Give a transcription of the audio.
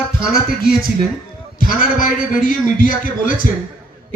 থানাতে গিয়েছিলেন, থানার বাইরে বেরিয়ে মিডিয়াকে বলেছেন।